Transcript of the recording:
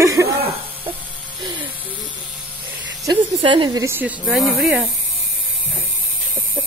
Что ты специально верещишь? Давай не ври, а.